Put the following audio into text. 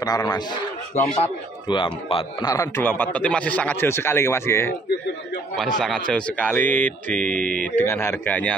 Penawaran, Mas? 24. 24. Penawaran 24 berarti masih sangat jauh sekali, Mas, ya. Masih sangat jauh sekali dengan harganya.